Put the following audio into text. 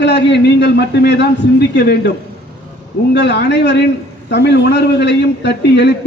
மக்களாகிய நீங்கள் மட்டுமே தான் சிந்திக்க வேண்டும். உங்கள் அனைவரின் தமிழ் உணர்வுகளையும் தட்டி எழுப்பி.